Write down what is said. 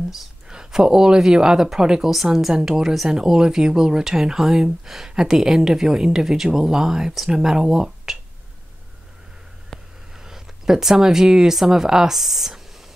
For all of you are the prodigal sons and daughters, and all of you will return home at the end of your individual lives, no matter what. But some of you, some of us,